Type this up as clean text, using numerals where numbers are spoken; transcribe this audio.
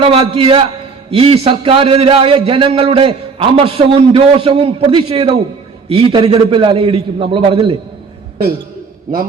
ാക്കിയ ഈ സർക്കാരിനെതിരായ ജനങ്ങളുടെ അമർഷവും രോഷവും പ്രതിഷേധവും ഈ തെരഞ്ഞെടുപ്പിൽ അലയടിക്കും. നമ്മൾ പറഞ്ഞില്ലേ?